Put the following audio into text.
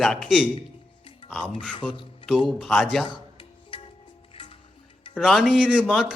রাখে আমসত্ত্ব ভাজা। রানীর মাথা।